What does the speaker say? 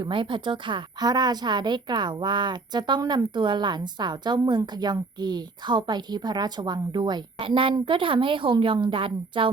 รือไม่พระเจ้าค่ะ พระราชาได้กล่าวว่าจะต้องนำตัวหลานสาวเจ้าเมืองคยองกีเข้าไปที่พระราชวังด้วย และนั่นก็ทำให้ฮงยองดันเจ้า